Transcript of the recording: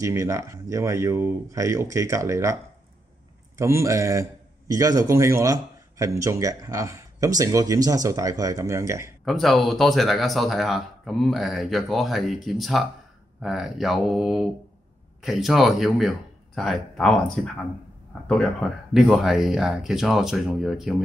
見面啦，因為要喺屋企隔離啦。咁而家就恭喜我啦，係唔中嘅啊！咁成個檢測就大概係咁樣嘅。咁就多謝大家收睇下。咁若果係檢測有其中一個巧妙，就係打橫支棒篤入去，呢個係其中一個最重要嘅巧妙。